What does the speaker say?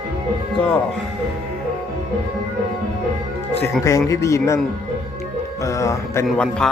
ก็ เสียงเพลงที่ได้ยินนั่น เป็นวันพระ